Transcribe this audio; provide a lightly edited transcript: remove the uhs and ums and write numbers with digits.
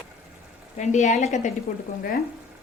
2 ஏலக்காய் தட்டி போட்டுக்கோங்க.